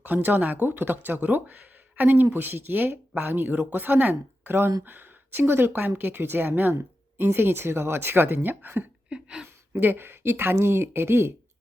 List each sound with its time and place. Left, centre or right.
0.0 s speech: right
9.0 s a sound: centre
9.7 s speech: right